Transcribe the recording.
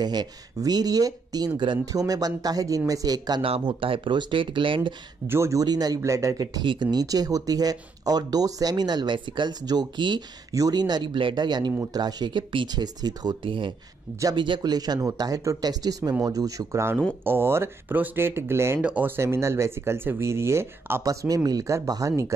हैं। वीर्य तीन ग्रंथियों में बनता है, जिनमें से एक का नाम होता है प्रोस्टेट ग्लैंड, जो यूरिनरी ब्लैडर के ठीक नीचे होती है, और दो सेमिनल वेसिकल्स जो कि यूरिनरी ब्लैडर यानी मूत्राशय के पीछे स्थित होती हैं। जब इजैकुलेशन होता है तो टेस्टिस में मौजूद शुक्राणु और प्रोस्टेट ग्लैंड और सेमिनल वेसिकल से वीर्य आपस में मिलकर बाहर निकल।